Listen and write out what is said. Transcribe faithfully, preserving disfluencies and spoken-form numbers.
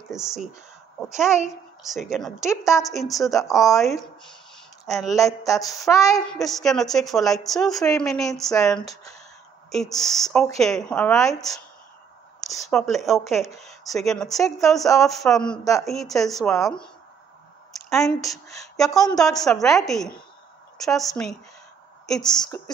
You see. Okay, so you're gonna dip that into the oil and let that fry. This is gonna take for like two three minutes and it's okay. All right, it's probably okay. So you're gonna take those off from the heat as well, and your corn dogs are ready. Trust me, it's